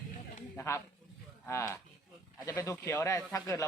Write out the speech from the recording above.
นะครับ อาจจะเป็นถั่วเขียวได้ถ้าเกิดเรา